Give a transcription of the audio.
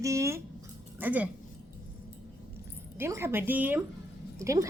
দি এই যে ডিম খাবে, ডিম ডিম।